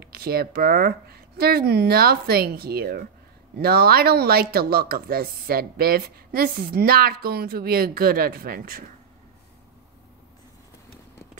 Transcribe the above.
Kipper. "There's nothing here." "No, I don't like the look of this," said Biff. "This is not going to be a good adventure."